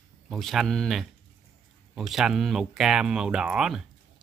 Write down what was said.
Màu xanh nè, màu xanh, màu cam, màu đỏ nè.